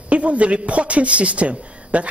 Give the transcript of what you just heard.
Even the reporting system that